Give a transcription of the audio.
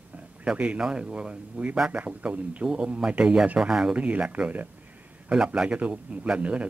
Sau khi nói quý bác đã học cái câu thần chú Om Maitreya Soha của Đức Di Lặc rồi đó, phải lặp lại cho tôi một lần nữa là.